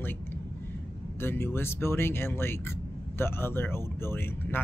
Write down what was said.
Like the newest building and like the other old building. Not